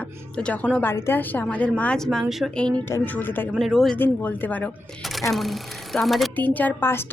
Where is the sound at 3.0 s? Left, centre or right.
Left.